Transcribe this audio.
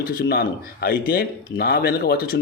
ఇచ్చుచున్నాను. అయితే నా వెనుక వచ్చుచున్న.